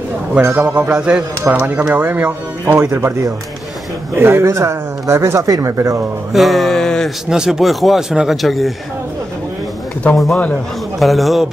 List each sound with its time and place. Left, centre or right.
0.6 s a man's voice: centre
1.5 s speech: right
2.7 s speech: right
4.1 s speech: right
6.3 s a man's voice: centre
7.2 s a man's voice: centre
10.1 s a man's voice: centre